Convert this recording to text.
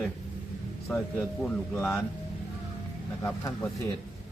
ซอยเกื้อกูลลูกหลานนะครับ ทั้งประเทศ